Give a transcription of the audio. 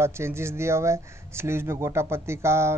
Changes दिया हुआ है। स्लीव्स में गोटा पत्ती का।